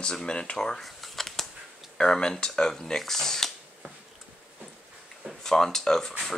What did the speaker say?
Of Minotaur, Erement of Nyx, Font of